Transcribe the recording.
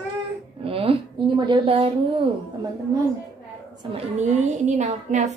Ini model baru, teman-teman. Sama ini.